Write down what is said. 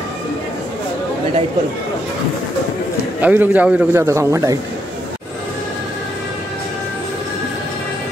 मैं डाइट पर हूँ। अभी रुक जाओ, अभी रुक जाओ, दिखाऊंगा डाइट।